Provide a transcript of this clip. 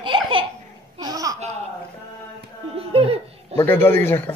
बकर दादी के झक्का।